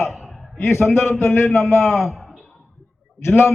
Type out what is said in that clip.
ಈ ಸಂದರ್ಭದಲ್ಲಿ ನಮ್ಮ ಜಿಲ್ಲಾ.